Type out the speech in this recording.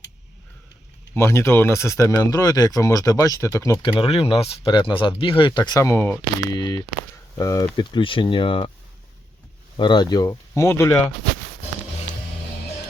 Магнітолу на системі Android, як ви можете бачити, то кнопки на рулі у нас вперед-назад бігають. Так само і підключення радіомодуля.